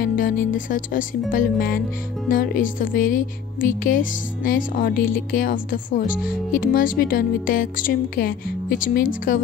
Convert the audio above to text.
Done in such a simple manner is the very weakness or delay of the force. It must be done with the extreme care, which means.